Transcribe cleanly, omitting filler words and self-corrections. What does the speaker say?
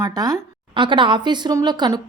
అక్కడ ఆఫీస్ రూమ్లో.